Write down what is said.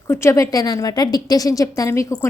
కూర్చోబెట్టాను అనమాట. డిక్టేషన్ చెప్తాను మీకు.